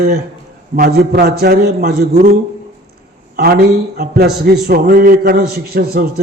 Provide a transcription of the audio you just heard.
माझे प्राचार्य, माझे गुरु आणि आपल्या श्री स्वामी विवेकानंद शिक्षण संस्थे.